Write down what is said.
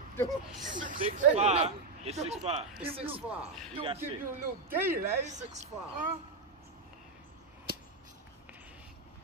6-5. It's 6-5. It's 6-5. Don't give You got six. you a little daylight. 6-5. Huh?